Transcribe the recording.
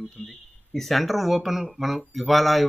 జరుగుతుంది. ఈ centre open మనం ఇవ్వాలా?